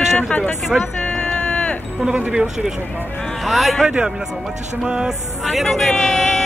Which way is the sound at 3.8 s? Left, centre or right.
Right.